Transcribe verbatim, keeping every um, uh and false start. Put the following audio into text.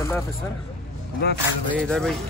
अल्लाह हाफ़िज़ सर, अल्लाह हाफ़िज़। भाई इधर भाई।